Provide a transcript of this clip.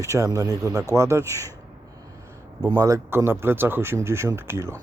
Chciałem na niego nakładać, bo ma lekko na plecach 80 kg.